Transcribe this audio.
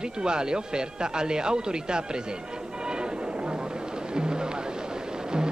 Rituale offerta alle autorità presenti.